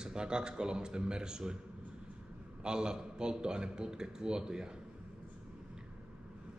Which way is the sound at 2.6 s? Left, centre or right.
Centre.